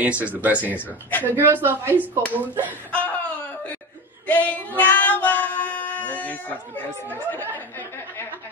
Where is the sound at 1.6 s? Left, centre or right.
Right.